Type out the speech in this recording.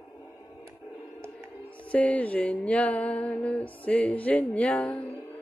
C'est génial, c'est génial.